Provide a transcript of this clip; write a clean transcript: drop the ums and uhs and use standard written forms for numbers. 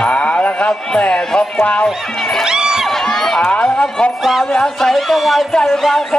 เอาละครับแม่ทองกวาว เอาละครับทองกวาวเนี่ยอาศัยจังหวะใจวางแข